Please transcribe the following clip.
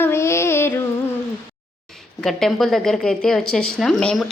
వేరు. ఇంకా టెంపుల్ దగ్గరికి అయితే వచ్చేసినాం మేము.